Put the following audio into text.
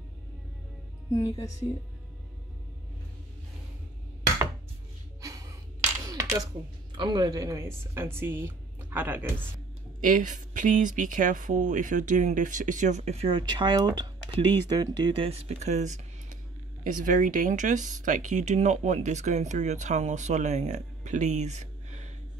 Can you guys see it? That's cool. I'm gonna do it anyways and see how that goes. If please be careful if you're doing this. If you're a child, please don't do this because it's very dangerous. Like, you do not want this going through your tongue or swallowing it. Please.